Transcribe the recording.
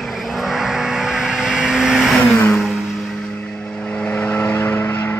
(no speech)